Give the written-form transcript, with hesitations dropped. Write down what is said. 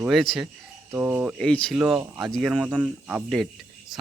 রয়েছে। তো এই ছিল আজকের মতন আপডেট।